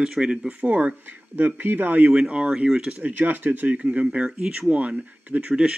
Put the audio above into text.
Demonstrated before, the p-value in R here is just adjusted so you can compare each one to the traditional.